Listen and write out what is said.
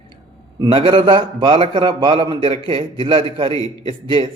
ನಗರದ ಬಾಲಕರ ಬಾಲಮಂದಿರಕ್ಕೆ ಜಿಲ್ಲಾಧಿಕಾರಿ ಎಸ್.ಜೆ.